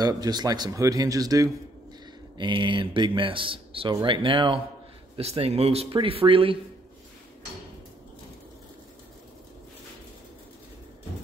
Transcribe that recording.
Up just like some hood hinges do, and big mess. So right now, this thing moves pretty freely.